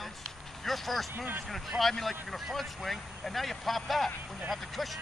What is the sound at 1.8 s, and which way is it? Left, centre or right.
Speech, centre.